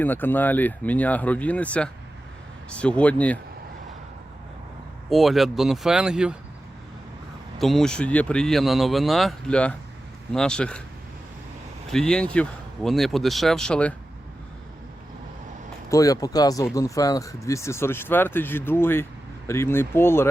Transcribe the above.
На каналі Міні-Агро Вінниця. Сьогодні огляд Донфенгів, тому що є приємна новина для наших клієнтів. Вони подешевшали. То я показував Донфенг 244 G2, рівний пол.